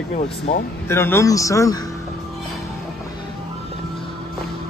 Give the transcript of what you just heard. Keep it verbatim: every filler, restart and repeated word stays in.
Make me look small? They don't know me, son.